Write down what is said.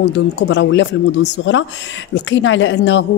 المدن الكبرى ولا في المدن الصغرى، لقينا على انه.